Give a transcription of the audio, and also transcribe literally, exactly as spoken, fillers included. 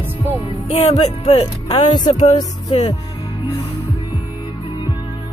Full. Yeah, but, but I was supposed to...